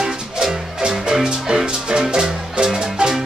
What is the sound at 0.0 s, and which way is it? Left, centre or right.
Music, centre.